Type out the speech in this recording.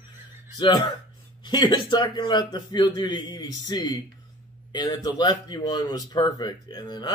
So he was talking about the Field Duty EDC and that the lefty one was perfect. And then